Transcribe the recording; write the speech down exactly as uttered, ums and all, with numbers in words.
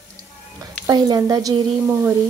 पहिल्यांदा जिरी, मोहरी.